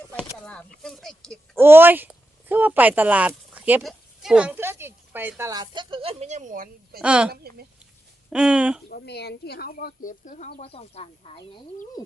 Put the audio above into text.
ไปตลาดไม่เก็บ โอ้ย คือว่าไปตลาดเก็บ ที่หลังเธอจิไปตลาดเธอคือเอิ้นไม่ยังหมวนไป เออ น้ำใช่ไหม อืม บ่แมนที่เฮาบ่เก็บคือเฮาบ่ต้องการขายไง